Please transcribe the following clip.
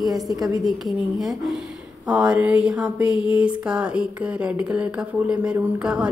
ऐसे कभी देखे नहीं हैं। और यहाँ पे ये इसका एक रेड कलर का फूल है, मैरून का, और।